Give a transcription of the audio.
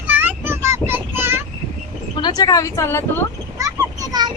कुणाच्या गावी चालला तू?